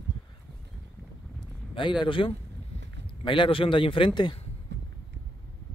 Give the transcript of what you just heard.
¿Veis la erosión? ¿Veis la erosión de allí enfrente?